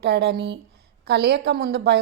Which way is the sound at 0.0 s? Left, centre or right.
Right.